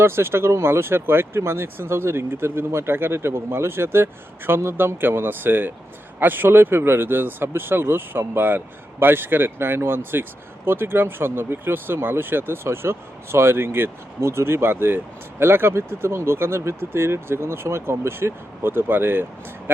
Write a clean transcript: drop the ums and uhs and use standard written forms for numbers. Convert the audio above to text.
দেওয়ার চেষ্টা করবো মালয়েশিয়ার কয়েকটি মানি এক্সচেঞ্জ হাউসের রিঙ্গিতের বিনিময়ে টাকা রেট এবং মালয়েশিয়াতে স্বর্ণের দাম কেমন আছে। আজ 16 ফেব্রুয়ারি 2026 সাল রোজ সোমবার 22 ক্যারেট 916 প্রতি গ্রাম স্বর্ণ বিক্রি হচ্ছে মালয়েশিয়াতে 606 রিঙ্গিত মজুরি বাদে। এলাকা ভিত্তিতে এবং দোকানের ভিত্তিতে এই রেট যে কোনো সময় কম বেশি হতে পারে।